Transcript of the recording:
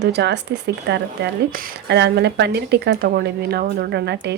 ಜಾಸ್ತಿ ಸಿಗ್ತಾ ಇರುತ್ತೆ ಅಲ್ಲಿ. ಅದಾದಮೇಲೆ ಪನ್ನೀರ್ ಟಿಕ್ಕಾ ತೊಗೊಂಡಿದ್ವಿ ನಾವು, ನೋಡೋಣ ಟೇಸ್ಟ್.